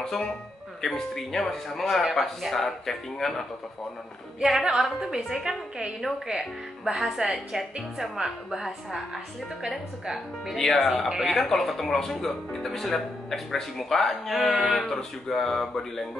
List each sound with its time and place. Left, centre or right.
0.0 s a woman's voice: centre
11.2 s speech: centre